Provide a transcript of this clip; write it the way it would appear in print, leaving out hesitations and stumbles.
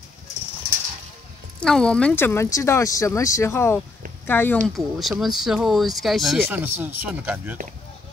那我们怎么知道什么时候该用补，什么时候该泻？顺着感觉走。